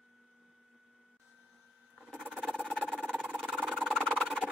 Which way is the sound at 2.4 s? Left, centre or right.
Centre.